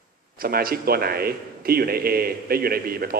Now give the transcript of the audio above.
สมาชิกตัวไหนที่อยู่ใน A และอยู่ใน B ไปพ